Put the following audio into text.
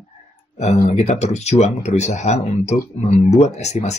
Kita berjuang, berusaha untuk membuat estimasi.